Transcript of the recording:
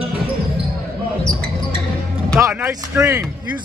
Oh, nice screen. Use